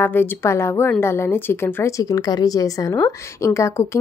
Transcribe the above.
Veg pulao and అలానే chicken fry, chicken curry చేశాను. ఇంకా కుకింగ్.